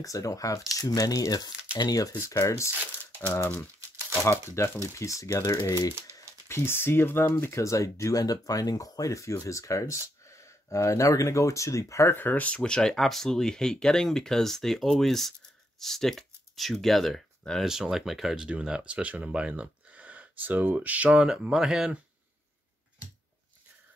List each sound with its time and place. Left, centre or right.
0.0 s speech: left
0.7 s speech: left
2.1 s speech: left
4.1 s speech: left
6.5 s speech: left
7.5 s speech: left
12.2 s speech: left; by 17.6 s centre
17.6 s speech: centre
21.3 s speech: centre